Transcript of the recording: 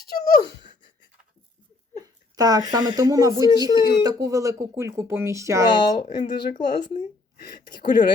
Так, саме тому, мабуть, їх і в таку велику кульку поміщають. Вау, він дуже класний. Такі кольори.